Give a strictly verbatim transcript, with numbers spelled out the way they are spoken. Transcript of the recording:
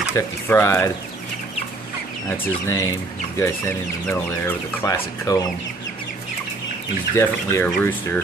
Kentucky Fried. That's his name. The guy standing in the middle there with the classic comb. He's definitely a rooster.